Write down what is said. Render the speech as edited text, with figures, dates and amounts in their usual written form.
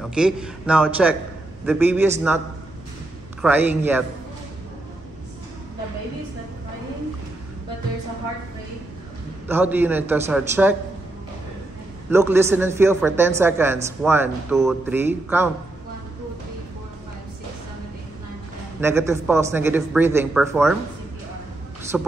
Okay, now check. The baby is not crying yet. The baby is not crying, but there's a heart rate. How do you know there's heart? Check. Look, listen, and feel for 10 seconds. 1, 2, 3, count. 1, 2, 3, 4, 5, 6, 7, 8, 9, 10. Negative pulse, negative breathing. Perform. CPR. Support.